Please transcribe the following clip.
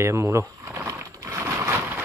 Mù luôn.